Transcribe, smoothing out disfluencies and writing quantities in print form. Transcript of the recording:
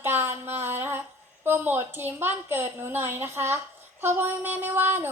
การมานะคะโปรโมททีมบ้านเกิดหนูหน่อยนะคะพ่อพ่อแม่แม่ไม่ว่าหนู